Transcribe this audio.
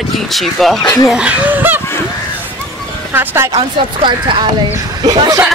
YouTuber. Yeah. Hashtag unsubscribe to Ali.